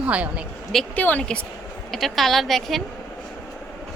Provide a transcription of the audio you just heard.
হয় অনেক, দেখতেও অনেক। এটা কালার দেখেন।